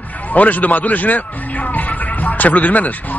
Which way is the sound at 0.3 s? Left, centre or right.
Left.